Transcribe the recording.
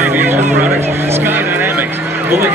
Aviation Products, Sky Dynamics, Bullet.